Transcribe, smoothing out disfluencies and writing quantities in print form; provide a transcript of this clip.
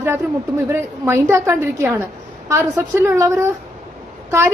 രാത്രി മുട്ടുമ്പോൾ ഇവരെ മൈൻഡാക്കാണ്ടിരിക്കുകയാണ്. ആ റിസപ്ഷനിലുള്ളവര് കാര്യം.